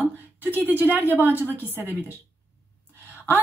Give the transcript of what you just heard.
Tüketiciler yabancılık hissedebilir.